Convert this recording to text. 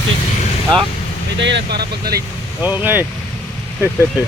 Ha? May dahilan para pag na-late. Oo nga eh.